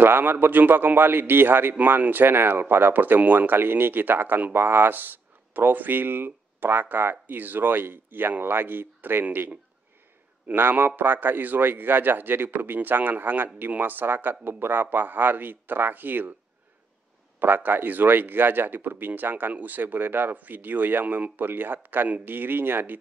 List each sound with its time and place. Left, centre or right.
0.0 s speech: right
10.5 s speech: right
17.4 s speech: right